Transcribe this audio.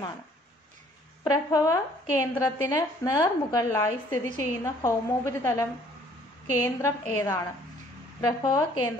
ആണ്. പ്രഭവ കേന്ദ്രത്തിന് നേർമുകളിലായി സ്ഥിതി ചെയ്യുന്ന ഭൗമോപരിതലം കേന്ദ്രം ഏതാണ്? പ്രഭവ കേന്ദ്ര.